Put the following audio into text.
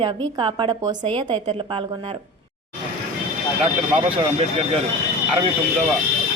రవి, కాపాడ పోసయ్య తదితరులు పాల్గొన్నారు. డాక్టర్ బాబాసాహెబ్ అంబేద్కర్ గారు 69వ.